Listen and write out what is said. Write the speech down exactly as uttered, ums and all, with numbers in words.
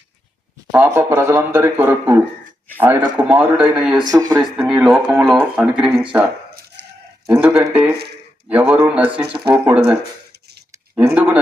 పాప ప్రజలందరి కొరకు ఆయన కుమారుడైన యేసుక్రీస్తుని లోకములో అనుగ్రహించారు. ఎందుకంటే ఎవరూ నశించిపోకూడదని. ఎందుకు?